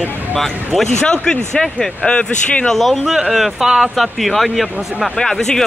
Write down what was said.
Maar wat je zou kunnen zeggen, verschillende landen, Fata, Piranha, Brazilië. Maar ja, we zien wel.